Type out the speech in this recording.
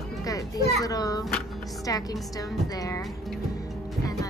We've got these little stacking stones there, and